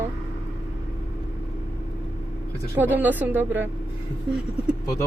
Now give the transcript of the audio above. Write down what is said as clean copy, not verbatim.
Chociaż Podobno są dobre. Podobno.